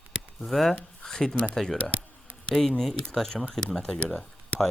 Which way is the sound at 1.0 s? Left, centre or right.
Centre.